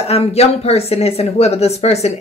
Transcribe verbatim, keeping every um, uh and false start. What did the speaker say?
Um, young person is and whoever this person.